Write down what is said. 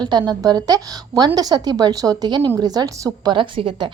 ಅನ್ನೋದು ಬರುತ್ತೆ. ಒಂದು ಸತಿ ಬಳಸೋತ್ತಿಗೆ ನಿಮ್ಗೆ ರಿಸಲ್ಟ್ ಸೂಪರಾಗಿ ಸಿಗುತ್ತೆ.